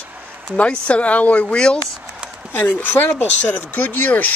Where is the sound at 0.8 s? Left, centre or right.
Left.